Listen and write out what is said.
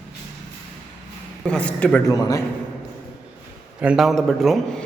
First ബെഡ്റൂമാണേ. രണ്ടാമത്തെ bedroom.